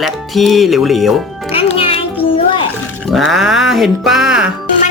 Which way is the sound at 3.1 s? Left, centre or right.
Centre.